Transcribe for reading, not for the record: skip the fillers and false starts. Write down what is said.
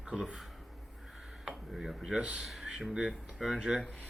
Kılıf yapacağız. Şimdi önce